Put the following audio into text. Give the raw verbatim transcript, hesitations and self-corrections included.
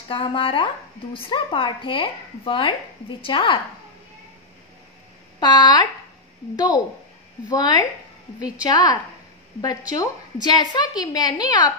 का हमारा दूसरा पाठ है वर्ण विचार। पाठ दो, वर्ण विचार। बच्चों, जैसा कि मैंने आप।